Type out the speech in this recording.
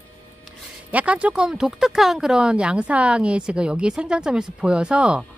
약간 조금 독특한 그런 양상이 지금 여기 생장점에서 보여서.